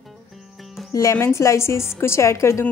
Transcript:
Lemon slices कुछ add कर दूँगी।